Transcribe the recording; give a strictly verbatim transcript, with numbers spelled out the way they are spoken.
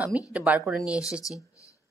আমি এটা বার করে নিয়ে এসেছি।